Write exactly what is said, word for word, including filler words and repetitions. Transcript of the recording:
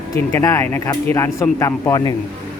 กินกันได้นะครับ ที่ร้านส้มตำปหนึ่ง